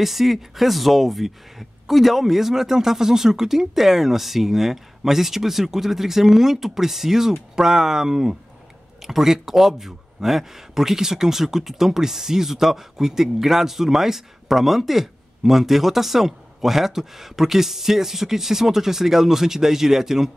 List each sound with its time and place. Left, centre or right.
0.0 s speech: centre